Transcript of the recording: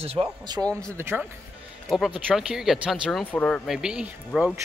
As well, let's roll into the trunk. Open up the trunk here, you got tons of room for whatever it may be. Road.